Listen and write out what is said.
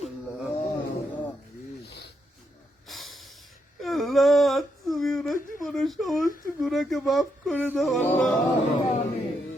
আল্লাহ, তুমি ওনার জীবনের সমস্ত গুনাহকে মাফ করে দাও আল্লাহ।